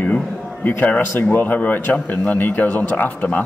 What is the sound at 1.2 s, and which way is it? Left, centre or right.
A man's voice, left.